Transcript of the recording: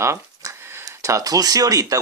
자, 두 수열이 있다고.